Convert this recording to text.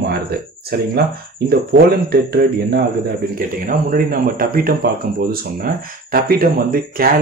மாறுது. சரிங்களா? இந்த போலன் டெட்ரட் என்ன ஆகுது அப்படின்னு கேட்டிங்கன்னா, முன்னாடி நம்ம டப்பிட்டம் பார்க்கும்போது சொன்ன டப்பிட்டம் வந்து